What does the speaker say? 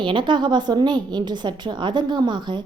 எனக்காகவா சொன்னேன் என்று சற்று ஆதங்கமாக.